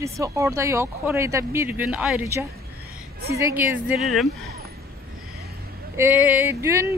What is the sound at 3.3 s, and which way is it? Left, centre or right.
Speech, centre.